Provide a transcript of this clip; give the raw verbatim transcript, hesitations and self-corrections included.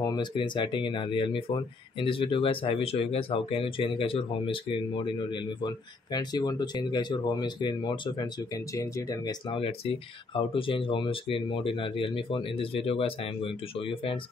Home screen setting in our Realme phone. In this video guys, I will show you guys how can you change guys your home screen mode in your Realme phone. Friends, you want to change guys your home screen mode, so friends you can change it. And guys, now let's see how to change home screen mode in our Realme phone. In this video guys, I am going to show you friends.